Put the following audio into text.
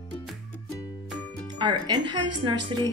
Our in-house nursery